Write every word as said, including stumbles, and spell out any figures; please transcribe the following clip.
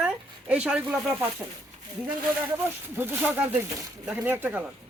এই শাড়িগুলো আপনারা পাচ্ছেন। ডিজাইনগুলো দেখাবো, ধৈর্য সহকারে দেখবেন। দেখেন এই একটা কালার।